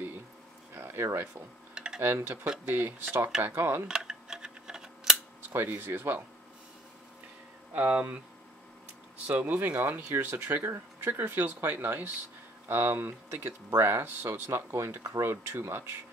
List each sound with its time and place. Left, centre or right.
0.7 s speech: right
3.8 s a sound: centre
5.7 s speech: right
7.7 s speech: right
9.3 s speech: right